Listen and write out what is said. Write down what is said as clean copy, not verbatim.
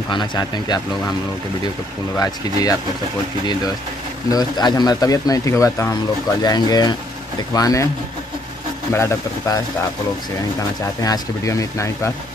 कहना चाहते हैं कि आप लोग हम लोग के वीडियो को फुल वॉच कीजिए, आप लोग सपोर्ट कीजिए। दोस्त आज हमारा तबीयत नहीं ठीक हुआ तो हम लोग कल जाएंगे दिखवाने बड़ा डॉक्टर के पास। तो आप लोग से यही कहना चाहते हैं आज के वीडियो में इतना ही पर।